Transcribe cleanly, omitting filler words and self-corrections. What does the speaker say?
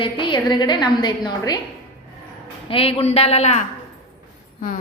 ಐತಿ, ಎದುರುಗಡೆ ನಮ್ದೈತಿ ನೋಡ್ರಿ. ಏ ಗುಂಡಾಲಲ್ಲ. ಹಾಂ.